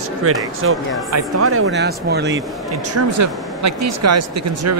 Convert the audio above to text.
Critic. So yes. I thought I would ask Morlene, in terms of, like, these guys, the Conservative